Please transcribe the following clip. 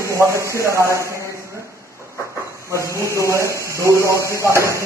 बहुत अच्छे लगा रखे हैं इसमें, मजबूत डोर है, डोर लॉक भी काफी।